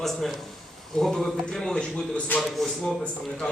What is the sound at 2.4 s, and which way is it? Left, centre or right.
Speech, centre.